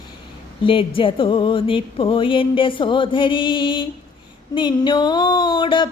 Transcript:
ലജ്ജ തോന്നിപ്പോയെന്റെ സോദരി നിന്നോട്.